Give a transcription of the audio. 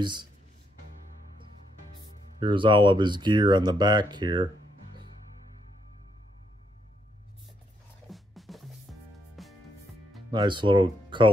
Here's all of his gear on the back here. Nice little color.